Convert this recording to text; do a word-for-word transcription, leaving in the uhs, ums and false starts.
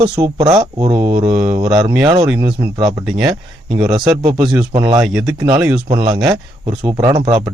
சூப்பராக ஒரு ஒரு ஒரு அருமையான ஒரு இன்வெஸ்ட்மெண்ட் ப்ராப்பர்ட்டிங்க. நீங்கள் ஒரு resort purpose use பண்ணலாம், எதுக்குனாலும் யூஸ் பண்ணலாங்க. ஒரு சூப்பரான ப்ராப்பர்ட்டி.